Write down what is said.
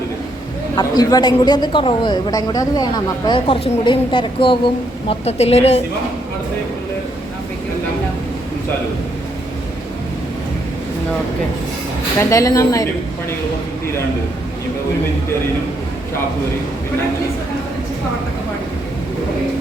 ഇവിടെയും കൂടി അത് കുറവ്, ഇവിടെയും കൂടി അത് വേണം. അപ്പോൾ കുറച്ചും കൂടി തിരക്കുമാകും മൊത്തത്തിലൊരു. മാക്സിമം അടുത്ത ഏപ്രിലില് എല്ലാം ഫുൾ. ഓക്കെ, എന്തായാലും നന്നായിരുന്നു. പണികൾ കുറച്ച് തീരാണ്ട്. ഇനിയിപ്പോൾ ഒരു വെജിറ്റേറിയനും ഷാപ്പ് കറി പിന്നെ അങ്ങനെ. പാട്ടൊക്കെ പാടി.